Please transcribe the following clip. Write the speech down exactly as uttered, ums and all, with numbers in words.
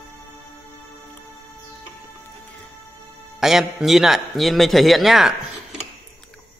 Anh em nhìn lại, nhìn mình thể hiện nhá.